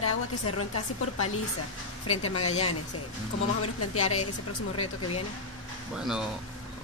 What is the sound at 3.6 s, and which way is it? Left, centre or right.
Speech, left.